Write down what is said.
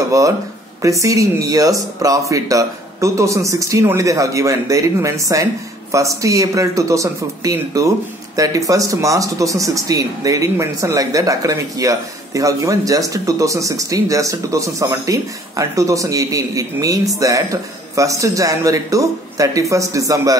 The word preceding year's profit, 2016 only they have given. They didn't mention 1st April 2015 to 31st March 2016. They didn't mention like that academic year. They have given just 2016, just 2017 and 2018. It means that 1st January to 31st December.